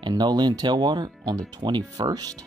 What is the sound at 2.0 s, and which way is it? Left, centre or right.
Speech, right.